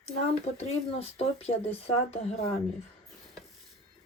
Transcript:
Нам потрібно 150 грамів.